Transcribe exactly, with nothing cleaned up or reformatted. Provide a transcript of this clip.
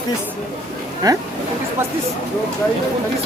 तीस. हां. एकोणतीस पस्तीस. एकोणतीस.